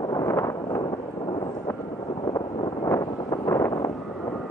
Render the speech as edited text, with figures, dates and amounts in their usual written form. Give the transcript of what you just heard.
(no speech)